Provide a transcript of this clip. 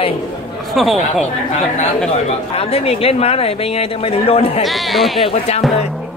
โอ้โห ถามเทคนิคเล่นม้าหน่อยเป็นไงทำไมถึงโดนแดกประจำเลย